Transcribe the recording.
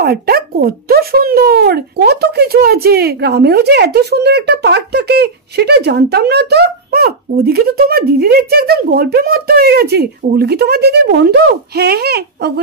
পার্কটা কত সুন্দর, কত কিছু আছে। গ্রামেও যে এত সুন্দর একটা পার্ক থাকে সেটা জানতাম না তো। বাহ, ওদিকে তো তোমার দিদি দেখছি একদম গল্পে মত্ত হয়ে গেছে। ওগুলো কি তোমার দিদির বন্ধু? হ্যাঁ হ্যাঁ, ওগুলো।